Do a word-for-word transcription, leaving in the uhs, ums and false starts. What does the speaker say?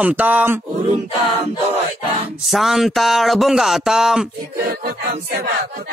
ᱛᱟᱢ ᱩᱨᱩᱢ ᱛᱟᱢ ᱫᱚᱦᱚᱭ ᱛᱟᱢ ᱥᱟᱱᱛᱟᱲ ᱵᱚᱸᱜᱟ ᱛᱟᱢ᱾ ᱴᱷᱤᱠᱟᱹ ᱠᱚᱛᱟᱢ ᱥᱮᱵᱟ।